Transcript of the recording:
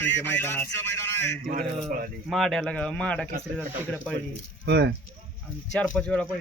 मैदानात आणि तिकडं माढ्याला, माढा केसरी झाला, तिकडे पडली. होय. आणि 4-5 वेळा पडली.